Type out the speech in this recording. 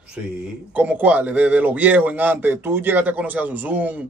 Sí. ¿Cómo cuáles? De los viejos en antes. Tú llegaste a conocer a Zuzún.